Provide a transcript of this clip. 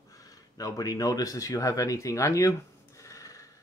Nobody notices you have anything on you.